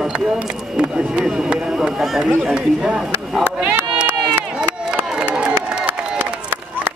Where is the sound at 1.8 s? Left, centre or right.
Centre.